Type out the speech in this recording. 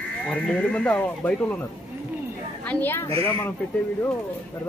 2000 మంది బయట వాళ్ళు ఉన్నారు. దర్గా మనం పెట్టే వీడియో.